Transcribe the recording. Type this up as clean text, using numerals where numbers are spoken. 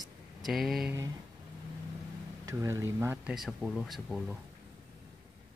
C25 T10 10.